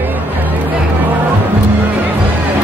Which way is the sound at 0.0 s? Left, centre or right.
Right.